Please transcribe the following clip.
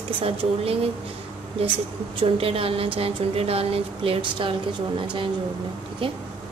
के साथ जोड़ लेंगे, जैसे चुनटे डालना चाहें चुनटे डाल लें, प्लेट्स डाल के जोड़ना चाहें जोड़ लें, ठीक है।